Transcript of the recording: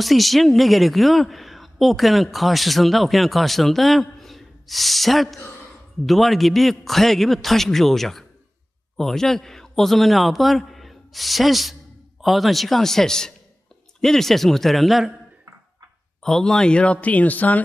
İçin ne gerekiyor? Okuyanın karşısında sert duvar gibi, kaya gibi, taş gibi şey olacak. Olacak. O zaman ne yapar? Ses, ağızdan çıkan ses. Nedir ses muhteremler? Allah'ın yarattığı insan.